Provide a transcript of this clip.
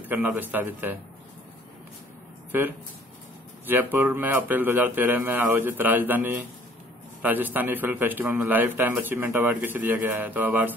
करना प्रस्तावित है। फिर जयपुर में अप्रैल 2013 में आयोजित राजस्थानी फिल्म फेस्टिवल में life time achievement award किसे दिया गया है? तो अवार्ड।